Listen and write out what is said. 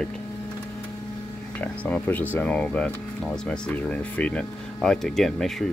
Okay, so I'm gonna push this in a little bit. Always makes it easier when you're feeding it. I like to, again, make sure you